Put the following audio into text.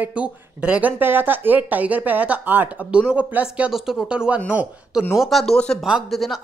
2, dragon पे आया था 8, टाइगर पे आया था 8। अब दोनों को प्लस किया दोस्तों, टोटल हुआ 9। तो 9 का 2 से भाग दे देना।